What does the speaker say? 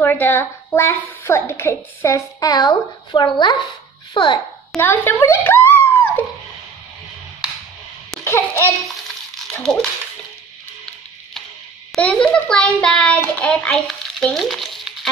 For the left foot because it says L for left foot. Now it's over the card! Because it's toast. This is a blind bag and I think